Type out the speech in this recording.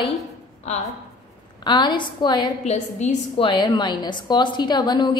r r square plus d square minus cos theta 1 हो।